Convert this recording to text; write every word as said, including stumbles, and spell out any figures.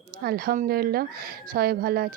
আলহামদুলিল্লাহ, সবাই ভালো আছে।